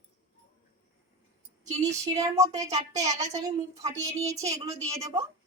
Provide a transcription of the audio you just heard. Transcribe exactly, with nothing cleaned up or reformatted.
চিনির শিরার মধ্যে চারটে এলাচ আমি মুখ ফাটিয়ে নিয়েছি, এগুলো দিয়ে দেবো।